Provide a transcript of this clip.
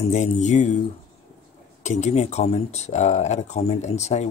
And then you can give me a comment, add a comment and say,